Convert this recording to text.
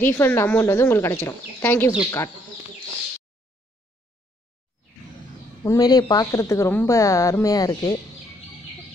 Refund amount வந்து உங்களுக்கு கிடச்சிரும். Thank you Flipkart. உண்மையிலேயே பார்க்குறதுக்கு ரொம்ப அருமையாக இருக்குது.